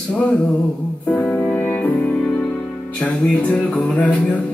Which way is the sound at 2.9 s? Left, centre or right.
Centre.